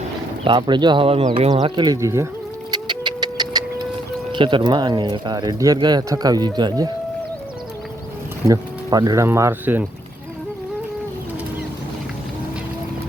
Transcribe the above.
તો આપણે જો સવારમાં વેહું હાંકી લીધી છે ખેતરમાં અને એક આ રેડિયર ગયા થકાવી દીધું આજે. જો પાડડા મારશે ને.